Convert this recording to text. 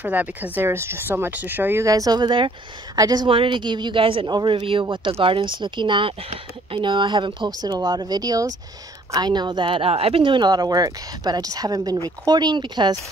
For that, because there is just so much to show you guys over there. I just wanted to give you guys an overview of what the garden's looking at. I know I haven't posted a lot of videos. I know that I've been doing a lot of work, but I just haven't been recording because